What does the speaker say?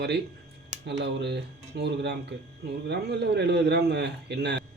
மாதிரி நல்லா ஒரு 100 கிராமுக்கு 100 கிராம் இல்லை ஒரு 70 கிராம் எண்ணெய்.